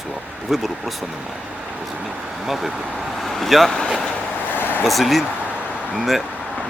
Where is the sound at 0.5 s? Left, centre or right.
Centre.